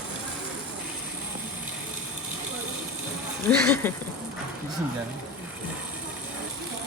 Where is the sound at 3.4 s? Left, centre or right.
Centre.